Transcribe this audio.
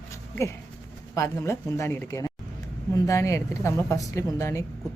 Okay, അപ്പോൾ ആദ്യം നമ്മൾ മുന്താണി എടുക്കുകയാണ്. മുന്താണി എടുത്തിട്ട് നമ്മൾ ഫസ്റ്റിൽ മുന്താണി.